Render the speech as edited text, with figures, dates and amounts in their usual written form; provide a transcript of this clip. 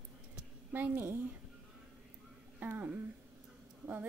My knee. Well,